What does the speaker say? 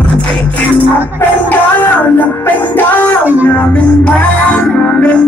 Take you up and down, up and down, round and round.